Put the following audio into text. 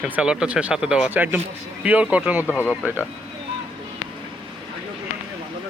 সালোয়ারটা হচ্ছে সাথে দেওয়া আছে, একদম পিওর কটনের মধ্যে হবে আপনার এটা।